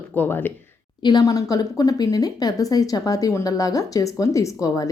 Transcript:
కలుపుకోవాలి. ఇలా మనం కలుపుకున్న పిండిని పెద్ద సైజు చపాతీ ఉండల్లాగా చేసుకొని తీసుకోవాలి.